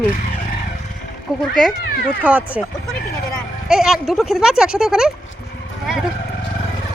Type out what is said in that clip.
কুকুরকে দুধ খাওয়াচ্ছে। এই এক দুটো খেতে পাচ্ছে একসাথে ওখানে দুটো।